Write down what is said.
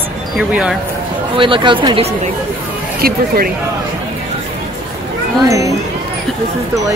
Here we are. Oh wait, look, I was gonna do something. Keep recording. Hi. This is the light.